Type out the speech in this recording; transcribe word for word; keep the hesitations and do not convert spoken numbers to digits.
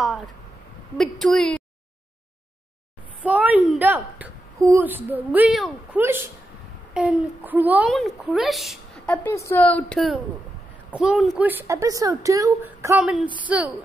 Between. Find out who is the real Krish in Clone Krish Episode two. Clone Krish Episode two coming soon.